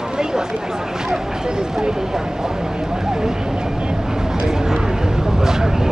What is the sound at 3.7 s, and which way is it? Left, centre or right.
Vehicle, centre.